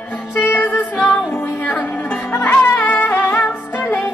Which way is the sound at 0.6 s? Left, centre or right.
Left.